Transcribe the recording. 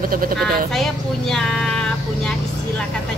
Betul. Saya punya istilah kata.